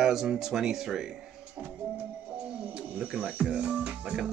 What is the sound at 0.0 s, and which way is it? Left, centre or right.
Speech, centre.